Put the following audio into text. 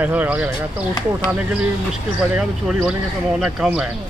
ऐसा लगा के रखा, तो उसको उठाने के लिए मुश्किल पड़ेगा, तो चोरी होने की संभावना कम है।